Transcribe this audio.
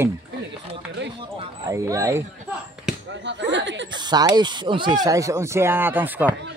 Ay ay. 6-11, 6-11 ang atong score.